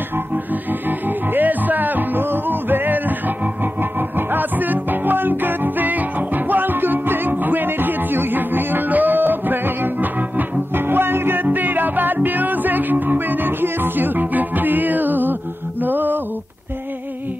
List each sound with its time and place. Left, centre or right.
0.8 s music: right
4.3 s music: right
10.9 s music: right
11.4 s music: right